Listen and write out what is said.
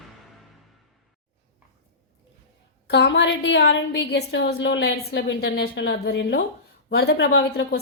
Kamareddy R&B guest హౌస్లో Lions club international ఆధ్వర్యంలో వరద ప్రభావితుల కోసం.